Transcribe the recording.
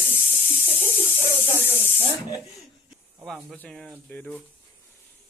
अब हाम्रो चाहिँ यहाँ ढेँडो।